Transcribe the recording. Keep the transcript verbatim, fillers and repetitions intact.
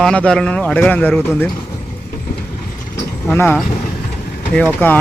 వాహనదారులను అడగడం జరుగుతుంది. అన్న, ఈ యొక్క.